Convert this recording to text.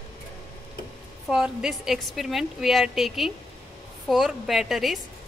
For this experiment we are taking 4 batteries.